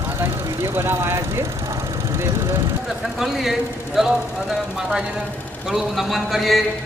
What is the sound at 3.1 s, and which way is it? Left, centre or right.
Speech, centre.